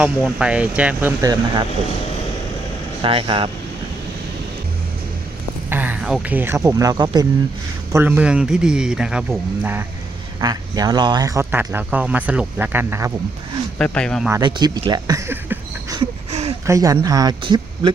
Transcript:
ข้อมูลไปแจ้งเพิ่มเติมนะครับผม ได้ครับ โอเคครับผมเราก็เป็นพลเมืองที่ดีนะครับผมนะ อ่ะเดี๋ยวรอให้เขาตัดแล้วก็มาสรุปแล้วกันนะครับผมไปไปมาๆได้คลิปอีกแล้ว ขยันหาคลิปเหลือ